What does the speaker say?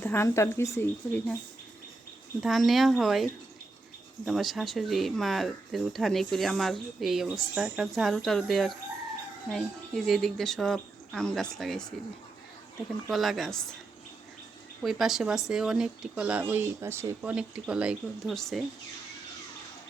ধান টান কিছুই করি না, ধান নেওয়া হয় কিন্তু আমার শাশুড়ি মাদের উঠানে করি। আমার এই অবস্থা, কারণ ঝাড়ু টাড়ু দেওয়ার নাই। এই যে এদিক দিয়ে সব আম গাছ লাগাইছি, দেখেন কলা গাছ, ওই পাশে পাশে অনেকটি কলা, ওই পাশে অনেকটি কলাই ধরছে।